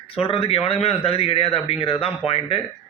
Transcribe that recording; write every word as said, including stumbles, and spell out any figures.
சொல்கிறதுக்கு எவனுக்குமே அந்த தகுதி கிடையாது அப்படிங்கிறது தான் பாயிண்ட்டு.